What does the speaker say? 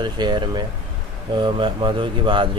शहर में माधव की बहादुरी।